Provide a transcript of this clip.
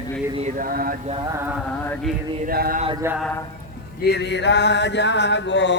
Giriraja Giriraja Giriraja.